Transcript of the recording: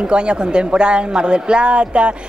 Años con temporada en Mar del Plata.